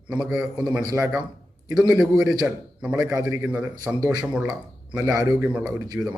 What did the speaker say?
നമുക്ക് ഒന്ന് മനസ്സിലാക്കാം. ഇതൊന്ന് ലഘൂകരിച്ചാൽ നമ്മളെ കാത്തിരിക്കുന്നത് സന്തോഷമുള്ള നല്ല ആരോഗ്യമുള്ള ഒരു ജീവിതമാണ്.